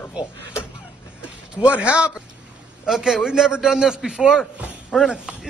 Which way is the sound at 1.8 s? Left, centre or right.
Right.